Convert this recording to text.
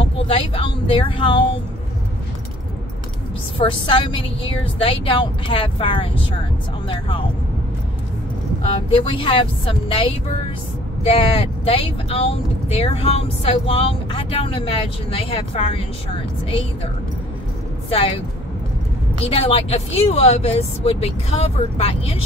Uncle, they've owned their home for so many years, they don't have fire insurance on their home. Then we have some neighbors that they've owned their home so long, I don't imagine they have fire insurance either. So, you know, like a few of us would be covered by insurance.